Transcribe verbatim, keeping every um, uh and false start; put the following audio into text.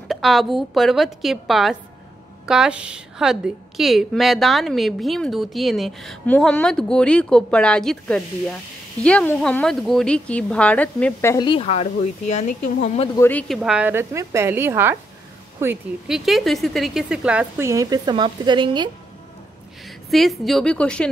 आबू पर्वत के पास काशहद के मैदान में भीम द्वितीय ने मुहम्मद गोरी को पराजित कर दिया। यह मुहम्मद गोरी की भारत में पहली हार हुई थी, यानी कि मुहम्मद गोरी की भारत में पहली हार हुई थी। ठीक है, तो इसी तरीके से क्लास को यहीं पे समाप्त करेंगे। शेष जो भी क्वेश्चन।